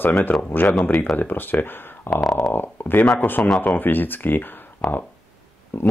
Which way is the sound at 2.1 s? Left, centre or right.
Left.